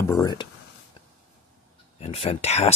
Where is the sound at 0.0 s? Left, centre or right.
Centre.